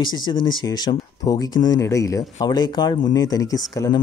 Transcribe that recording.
പ്രവേശിച്ചതിന് ശേഷം ഭോഗിക്കുന്നതിനിടയിൽ അവളേക്കാൾ മുന്നേ തനിക്ക് സ്ഖലനം